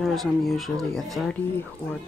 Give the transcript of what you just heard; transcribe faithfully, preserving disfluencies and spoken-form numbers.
I'm usually a thirty or